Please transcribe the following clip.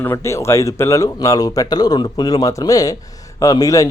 ఒక 5 పిల్లలు, 4 పెట్టలు, 2 పుంజులు మాత్రమే మిగిలాయని.